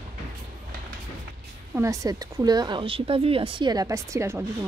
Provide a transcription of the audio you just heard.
On a cette couleur. Alors, je n'ai pas vu. Ah si, elle a pastille là, j'aurais dû vous